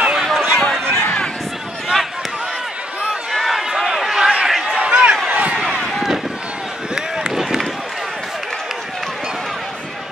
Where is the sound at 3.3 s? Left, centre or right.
Centre.